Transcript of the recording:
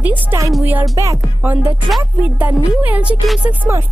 This time we are back on the track with the new LG Q6 smartphone.